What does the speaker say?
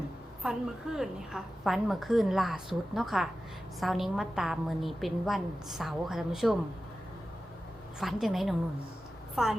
ฝันเมื่อคืนนี่ค่ะ ฝันเมื่อคืนล่าสุดเนาะค่ะสาวนิ้งมาตามมื้อนี้เป็นวันเสาร์ค่ะท่านผู้ชม ฝันจังไดน้องนุ่น ฝัน